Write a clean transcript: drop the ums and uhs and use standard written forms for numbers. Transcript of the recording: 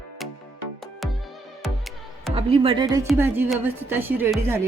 आपली बटाट्याची भाजी व्यवस्थित अशी रेडी झाली.